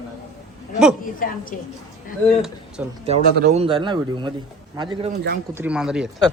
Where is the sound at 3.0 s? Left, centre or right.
Centre.